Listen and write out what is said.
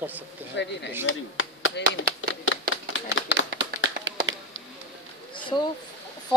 कर सकते हैं। Very nice. Very nice. Thank you. So.